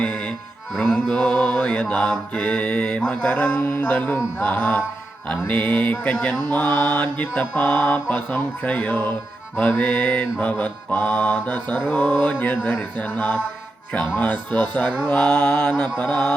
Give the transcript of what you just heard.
భృంగో యదాబ్జే మకరందలుబ్ధః అనేక జన్మార్జిత పాప సంక్షయో భవేద్భవత్పాద సరోజ దర్శనాత్ క్షమస్వ సర్వానపరా.